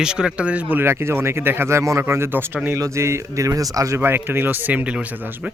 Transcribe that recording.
বিশেষ করে একটা জিনিস বলে রাখি যে অনেকে দেখা যায় মনে করেন যে 10টা নিলেও যেই ডেলিভারি চার্জ আসবে বা একটা নিলেও same delivery charge আসবে।